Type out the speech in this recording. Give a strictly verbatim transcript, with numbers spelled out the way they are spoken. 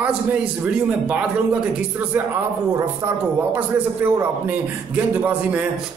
आज मैं इस वीडियो में बात करूंगा कि किस तरह से आप वो रफ्तार को वापस ले सकते हो और अपने गेंदबाजी में।